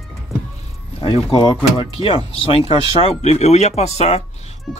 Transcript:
Aí eu coloco ela aqui, ó, só encaixar. Eu ia passar o